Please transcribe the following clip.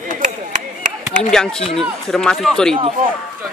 Imbianchini ferma tutto Redi.